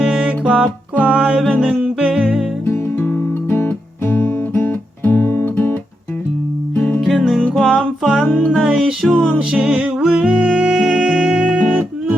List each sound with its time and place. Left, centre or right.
0.0 s music: centre
2.9 s music: left
7.1 s music: centre; by 11.9 s right